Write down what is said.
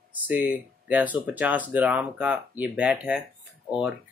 से 1150 ग्राम का ये बैट है और।